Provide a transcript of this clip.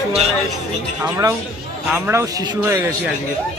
আমরাও শিশু হয়ে গেছি আজকে।